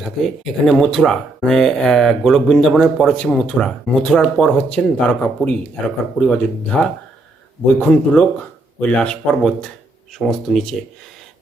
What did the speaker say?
থাকে। এখানে মথুরা, মানে গোলক বৃন্দাবনের পর হচ্ছে মথুরা, মথুরার পর হচ্ছেন দ্বারকাপুরী, দ্বারকাপুরী অযোধ্যা, বৈকুণ্ঠলোক, কৈলাস পর্বত, সমস্ত নিচে।